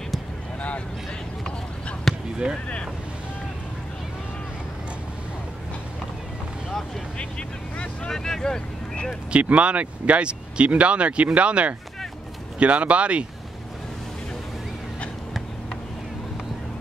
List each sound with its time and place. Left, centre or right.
0.6 s a sound: left
2.1 s basketball bounce: centre
7.2 s vehicle: left
8.1 s vehicle: centre
9.3 s speech: right